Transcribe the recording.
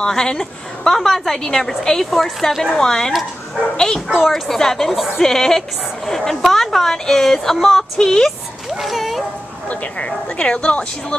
Bonbon's ID number is A4718476, and Bonbon is a Maltese. Okay. Look at her. Look at her little. She's a little.